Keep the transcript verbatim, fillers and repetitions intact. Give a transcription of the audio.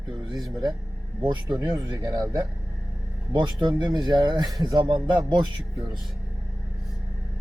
Diyoruz İzmir'e. Boş dönüyoruz ya genelde. Boş döndüğümüz yer zamanda boş yüklüyoruz.